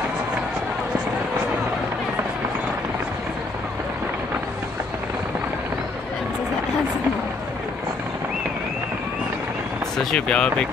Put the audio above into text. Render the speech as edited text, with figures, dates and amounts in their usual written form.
这在按什么？持续不要被。